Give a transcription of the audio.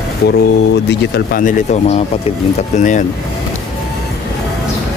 Puro digital panel ito mga kapatid, yung tatlo na yan.